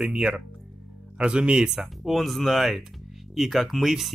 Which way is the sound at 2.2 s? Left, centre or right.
Centre.